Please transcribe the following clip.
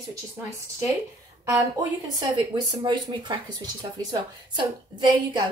Which is nice to do. Or you can serve it with some rosemary crackers, which is lovely as well. So there you go.